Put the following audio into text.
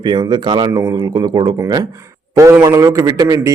வந்து காளான் உங்களுக்கு வந்து கொடுக்குங்க. போதுமான அளவுக்கு விட்டமின் டி.